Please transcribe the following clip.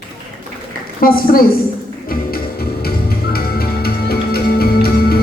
First prize.